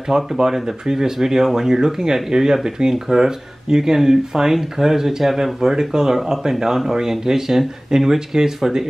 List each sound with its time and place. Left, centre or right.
0.1 s speech: centre